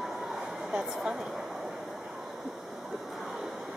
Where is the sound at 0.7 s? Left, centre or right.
Centre.